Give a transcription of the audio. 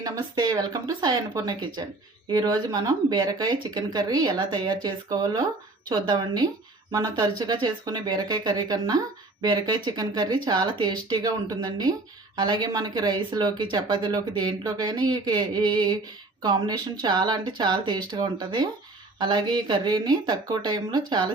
నమస్తే, welcome to Sai Annapurna kitchen. ఈరోజు మనం బీరకాయ చికెన్ కర్రీ ఎలా తయారు చేసుకోవాలో చూద్దామండి. మనం తరచుగా చేసుకునే బీరకాయ కర్రీ కన్నా బీరకాయ చికెన్ కర్రీ చాలా టేస్టీగా ఉంటుందండి. అలాగే మనకి రైస్లోకి, చపాతీలోకి, దేంట్లోకైనా ఈ కాంబినేషన్ చాలా అంటే చాలా టేస్ట్గా ఉంటుంది. అలాగే ఈ కర్రీని తక్కువ టైంలో చాలా